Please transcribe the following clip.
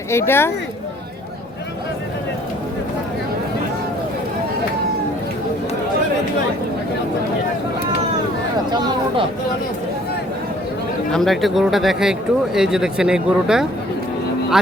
এইটা আমরা একটা গরুটা দেখাই একটু। এই যে দেখছেন এই গরুটা।